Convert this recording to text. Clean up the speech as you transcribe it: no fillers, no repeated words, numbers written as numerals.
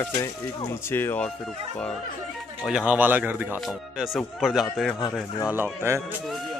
करते हैं एक नीचे और फिर ऊपर, और यहाँ वाला घर दिखाता हूँ। ऐसे ऊपर जाते हैं, यहाँ रहने वाला होता है।